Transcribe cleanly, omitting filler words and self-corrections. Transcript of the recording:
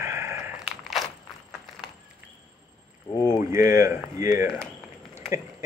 Oh, yeah, yeah.